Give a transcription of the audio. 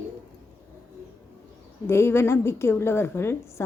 தெய்வ நம்பிக்கை உள்ளவர்கள்.